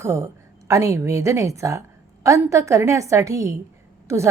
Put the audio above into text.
आणि वेदनेचा अंत करण्यासाठी तुझा.